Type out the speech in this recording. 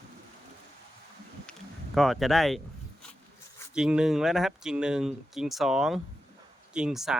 ก็จะได้ กิ่งหนึ่งแล้วนะครับ กิ่งหนึ่งกิ่งสอง กิ่ง